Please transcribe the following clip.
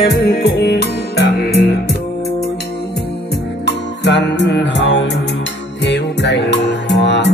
Em cũng tặng tôi khăn hồng thêu cành hoa.